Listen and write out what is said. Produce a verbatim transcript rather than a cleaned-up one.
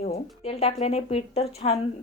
घेऊ. तेल टाकल्याने पीठ तर छान.